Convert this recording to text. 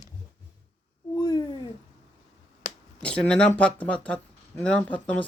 Uy. İşte neden patlaması.